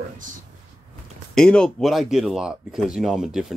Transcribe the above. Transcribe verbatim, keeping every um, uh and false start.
And you know what I get a lot, because, you know, I'm a different